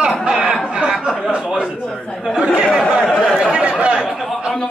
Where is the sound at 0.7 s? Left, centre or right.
Right.